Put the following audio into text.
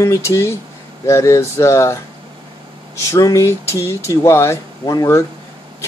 Tea. That is Shroomie T, T-Y, one word,